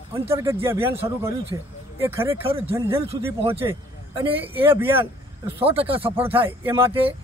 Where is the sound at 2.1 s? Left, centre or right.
Centre.